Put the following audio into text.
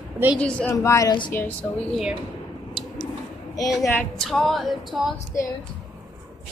They just invite us here, so we here. And that tall stairs.